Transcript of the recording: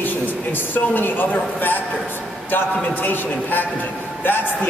And so many other factors, documentation and packaging. That's the